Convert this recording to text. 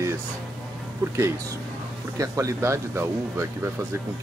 Esse. Por que isso? Porque a qualidade da uva é que vai fazer com que